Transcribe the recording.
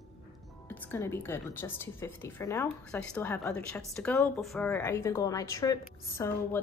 It's gonna be good with just 250 for now because I still have other checks to go before I even go on my trip. So what